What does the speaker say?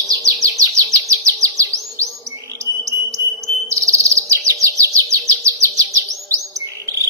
(no speech)